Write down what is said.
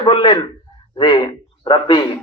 বললেন যে রাব্বি।